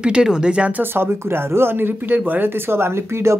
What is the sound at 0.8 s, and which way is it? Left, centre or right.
Speech, right.